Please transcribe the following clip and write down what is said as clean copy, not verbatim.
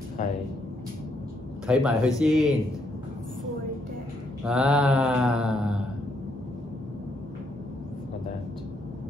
係。睇埋佢先。 For that. 啊。 For that.